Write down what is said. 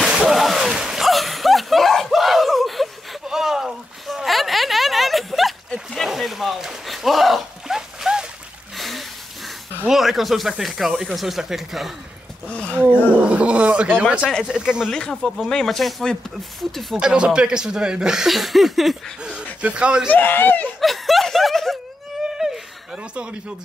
En. Het trekt helemaal. Oh. Oh, ik kan zo slecht tegen kou. Ik kan zo slecht tegen kou. Oh, okay, oh, maar het zijn, kijk, mijn lichaam valt wel mee, maar het zijn van je voeten vol. En onze pik is verdwenen. Dit gaan we dus... Nee! Ja, dat was toch niet veel te